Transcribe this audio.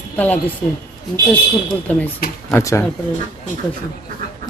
তালা দিছে, আমি তো স্কুল খুলতে পাইছি। আচ্ছা। তারপরে খুলতেছি।